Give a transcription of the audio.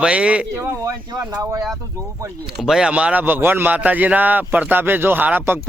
ભાઈ. કેવા હોય ને કેવા ના હોય, આ તો જોવું પડશે. ભાઈ, અમારા ભગવાન માતાજીના પ્રતાપે જો હારા પગ.